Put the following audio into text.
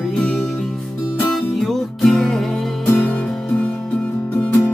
If you can.